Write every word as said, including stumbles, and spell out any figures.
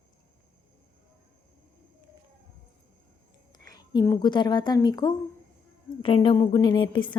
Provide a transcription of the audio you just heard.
ఈ ముగ్గు తర్వాత మీకు రెండో ముగ్గు నేను నేర్పిస్తాను.